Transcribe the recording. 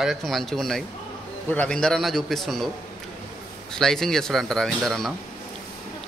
Products మంచిగా ఉన్నాయి. ఇప్పుడు రవీందర్ అన్న చూపిస్తుండు, స్లైసింగ్ చేస్తాడంట రవీందర్ అన్న.